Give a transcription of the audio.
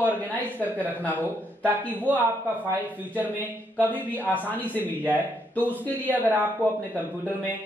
Organise करके रखना हो ताकि वो आपका फाइल फ्यूचर में कभी भी आसानी से मिल जाए, तो उसके लिए अगर आपको अपने कंप्यूटर में।